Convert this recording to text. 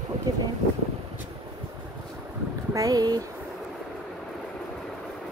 Okay friends, bye.